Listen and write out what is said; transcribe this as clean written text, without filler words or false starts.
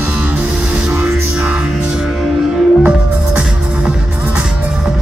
(no speech)